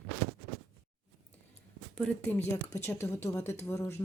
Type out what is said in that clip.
Перед тим, як почати готувати творожну